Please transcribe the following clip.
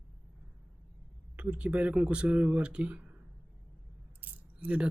তুর্কি বা এরকম কিছু আর কি, যেটা।